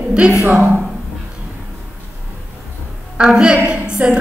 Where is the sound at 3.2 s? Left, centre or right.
Centre.